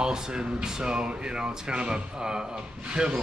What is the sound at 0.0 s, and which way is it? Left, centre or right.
Speech, centre.